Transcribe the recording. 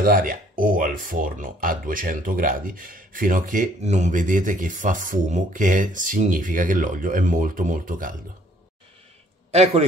D'aria o al forno a 200 gradi fino a che non vedete che fa fumo, che significa che l'olio è molto molto caldo. Eccoli.